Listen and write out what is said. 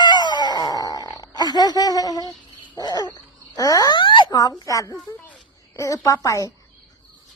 เอ้ยหอมกัน เออป้าไป